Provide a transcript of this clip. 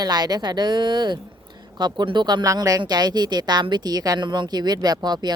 หลายๆเด้อค่ะเด้อ ขอบคุณทุกกำลังแรงใจที่ติดตามวิถีการดำรงชีวิตแบบพอเพียง